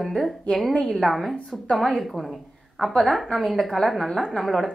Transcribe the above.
எண்ணெய் இல்லாமல் சுத்தமாக இருக்கணுங்க. அப்போ தான் நம்ம இந்த கலர் நல்லா நம்மளோட.